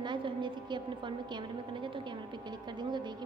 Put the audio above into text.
है। तो हम जैसे कि अपने फ़ोन में कैमरे में करना चाहते हैं तो कैमरे पे क्लिक कर देंगे। तो देखिए।